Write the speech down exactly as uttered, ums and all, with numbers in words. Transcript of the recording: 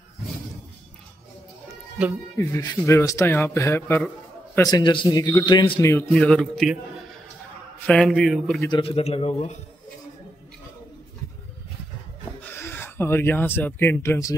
मतलब व्यवस्था यहाँ पे है पर पैसेंजर्स नहीं है क्योंकि ट्रेन्स नहीं उतनी ज़्यादा रुकती है। फ़ैन भी ऊपर की तरफ इधर लगा हुआ। और यहाँ से आपके एंट्रेंस।